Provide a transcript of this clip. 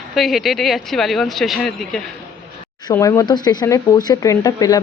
তো এই হেঁটে হেঁটে যাচ্ছি বালিগঞ্জ স্টেশনের দিকে। সময় মতো স্টেশনে পৌঁছে ট্রেনটা পেলাম।